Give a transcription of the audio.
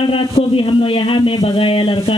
रात को भी हम लोग यहाँ में भगाया लड़का।